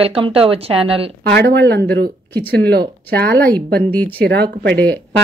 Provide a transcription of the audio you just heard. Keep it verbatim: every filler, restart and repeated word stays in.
Welcome to our channel. ఆడవాళ్ళందరూ కిచెన్లో చాలా ఇబ్బంది, చిరాకు పడే.